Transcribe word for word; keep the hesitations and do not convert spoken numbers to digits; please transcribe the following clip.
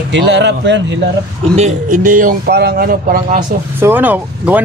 Hilarap yan, hilarap. Hindi, hindi yung parang ano, parang aso. So ano, gawa.